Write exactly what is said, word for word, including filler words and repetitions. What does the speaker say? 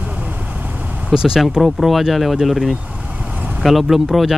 Khusus yang pro-pro aja lewat jalur ini. Kalau belum pro jangan.